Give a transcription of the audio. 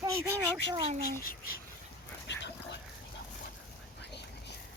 เป็นที่เราสอนเลย